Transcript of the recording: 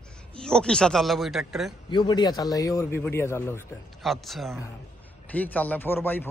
यो किसा चल रहा भाई ट्रैक्टर? यो बढ़िया चल रहा है, यो और भी बढ़िया चल रहा है उससे। अच्छा, ठीक चल रहा है, 4x4।